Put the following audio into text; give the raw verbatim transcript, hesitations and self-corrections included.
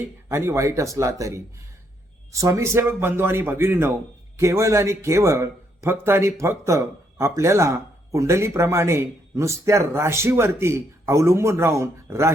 आणि वाईट असला तरी. स्वामीसेवक बंधू आणि भगिनीनो, केवळ आणि केवळ, फक्त आणि फक्त आपल्याला कुंडलीप्रमाणे नुसत्या राशीवरती अवलंबून राहून राशी.